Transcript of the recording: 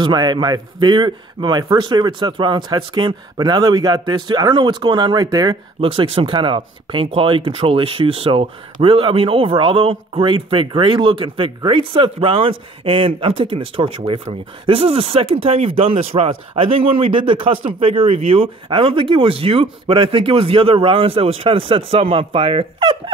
Is my first favorite Seth Rollins head scan, but now that we got this, dude, I don't know what's going on right there. Looks like some kind of paint quality control issue. So really, I mean, overall though, great fig, great looking fig, great Seth Rollins, and I'm taking this torch away from you. This is the second time you've done this, Rollins. I think when we did the custom figure review, I don't think it was you, but I think it was the other Rollins that was trying to set something on fire.